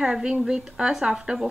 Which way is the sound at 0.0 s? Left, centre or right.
Centre.